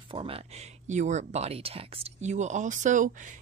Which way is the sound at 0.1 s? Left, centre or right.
Right.